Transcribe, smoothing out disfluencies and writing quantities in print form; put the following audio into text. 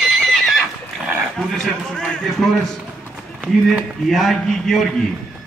Που είναι σε μουσουλμανικές χώρες, είναι οι Άγιοι Γεώργιοι.